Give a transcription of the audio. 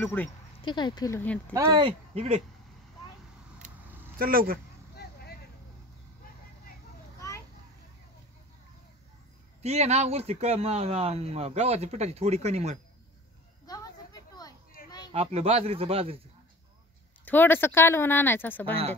कुठे? ते काय फिलू हिंडते ते. ऐ, इकडे चल लवकर. ती आहे ना बोलती गव्हाच्या पिठाची थोडी कणी मळ. आपलं बाजरीचं. थोडस कालवून आणायचं असं भांड्यात.